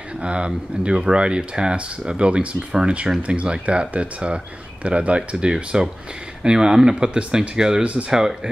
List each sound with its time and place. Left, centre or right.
0.2 s speech: right